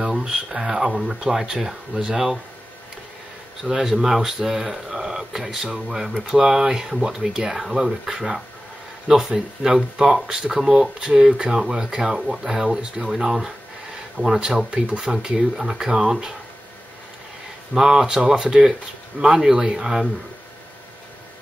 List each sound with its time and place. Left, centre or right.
0.0 s speech: centre
3.6 s speech: centre
14.7 s speech: right
15.3 s speech: centre
17.7 s speech: centre